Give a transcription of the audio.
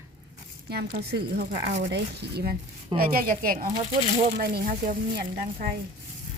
ยามเขาซื้อเขาก็เอาได้ขี้มันแล้วเจ้าอย่าแก่งเอาเขาพุ่นโฮมไปนี่เขาเสียเมียนดังไฟ